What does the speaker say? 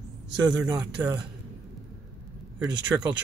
So they're not, they're just trickle.